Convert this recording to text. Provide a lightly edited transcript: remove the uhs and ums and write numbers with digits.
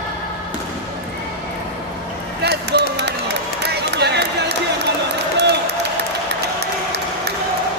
Let's go, Mano. Come on, enjoy the game, Mano. Let's go.